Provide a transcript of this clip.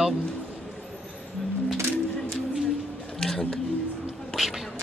Glauben. Krank.